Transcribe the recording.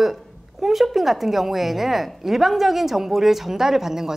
홈쇼핑 같은 경우에는 일방적인 정보를 전달을 받는 거잖아요.